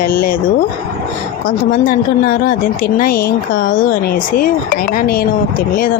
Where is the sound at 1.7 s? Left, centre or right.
Left.